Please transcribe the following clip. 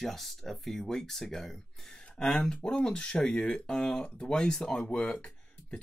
Just a few weeks ago. And what I want to show you are the ways that I work.